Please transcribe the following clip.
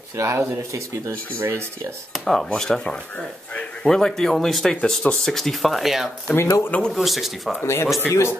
Should Ohio's interstate speed limits be raised? Yes. Oh, most definitely. We're like the only state that's still 65. Yeah. I mean, no one goes 65. And they have the fewest.